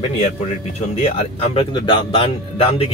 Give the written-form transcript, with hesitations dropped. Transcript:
এয়ারপোর্টের পিছন দিয়ে। আর আমরা কিন্তু ডান দিকে।